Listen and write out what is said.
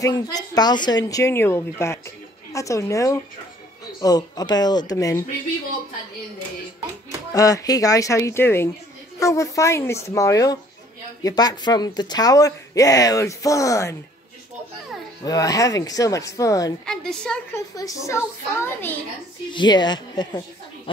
Think Bowser and Junior will be back? I don't know. Oh, I better let them in. Hey guys, how you doing? Oh, we're fine, Mr. Mario. You're back from the tower? Yeah, it was fun. We were having so much fun. And the circus was so funny. Yeah.